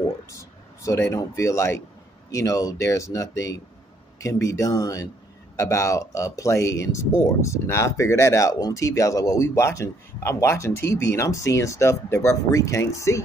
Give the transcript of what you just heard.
So they don't feel like, you know, there's nothing can be done about a play in sports. And I figured that out on TV. I was like, well, I'm watching TV and I'm seeing stuff the referee can't see.